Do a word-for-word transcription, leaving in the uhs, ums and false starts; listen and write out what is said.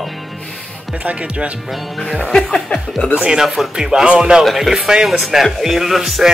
It's like get dressed, bro. Let me uh, clean up for the people. I don't know, man. You're famous now. You know what I'm saying?